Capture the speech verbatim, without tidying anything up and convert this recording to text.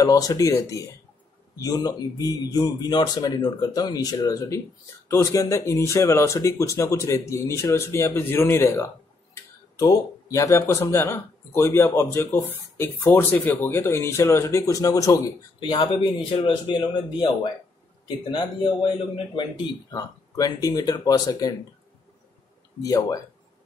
Velocity रहती है, you know V U V naught से मैं डिनोट करता हूँ इनिशियल वेलोसिटी, तो उसके अंदर इनिशियल वेलोसिटी कुछ ना कुछ रहती है। इनिशियल वेलोसिटी यहाँ पे जीरो नहीं रहेगा। तो यहाँ पे आपको समझा ना, कोई भी आप ऑब्जेक्ट को एक फोर्स से फेंकोगे तो इनिशियल वेलोसिटी कुछ ना कुछ होगी। तो यहाँ पे भी इनिशियल वेलोसिटी ये लोगों ने दिया हुआ है, कितना दिया हुआ है ये लोगों ने, ट्वेंटी, हाँ ट्वेंटी मीटर पर सेकेंड दिया हुआ है।